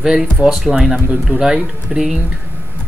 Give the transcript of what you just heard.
Very first line I'm going to write print.